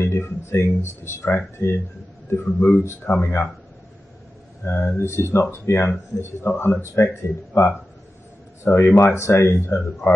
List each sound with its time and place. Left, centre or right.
0.0 s speech: left
4.6 s speech: left